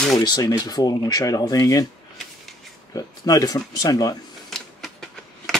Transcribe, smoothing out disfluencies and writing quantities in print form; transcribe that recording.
You've already seen these before, I'm going to show you the whole thing again. But no different, same light.